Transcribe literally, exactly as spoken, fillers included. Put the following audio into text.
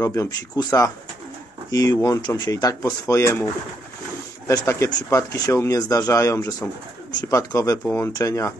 Robią psikusa i łączą się i tak po swojemu. Też takie przypadki się u mnie zdarzają, że są przypadkowe połączenia.